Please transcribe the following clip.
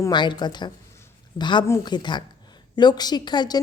মায়ের কথা। ভাব মুখে থাক, লোকশিক্ষার জন্য।